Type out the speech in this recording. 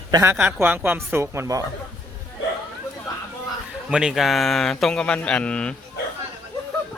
ไปหาคาดขวางความสุขมันบ่ มื้อนี้ก็ตรงกับวันอัน